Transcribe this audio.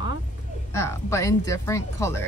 Yeah, but in different color.